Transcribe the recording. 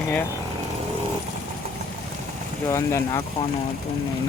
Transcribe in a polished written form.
છે. જો અંદર નાખવાનું હતું ને.